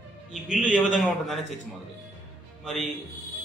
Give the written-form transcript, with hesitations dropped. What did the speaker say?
ఈ బిల్లు ఏ విధంగా ఉంటుందనే చర్చ మొదలైంది. మరి.